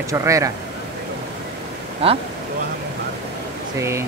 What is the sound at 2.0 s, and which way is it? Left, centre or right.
Speech, right.